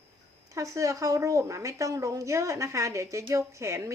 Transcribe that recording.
ถ้าเสื้อเข้ารูปนะไม่ต้องลงเยอะนะคะ เดี๋ยวจะยกแขน